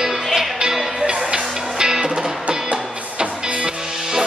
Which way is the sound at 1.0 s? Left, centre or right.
Right.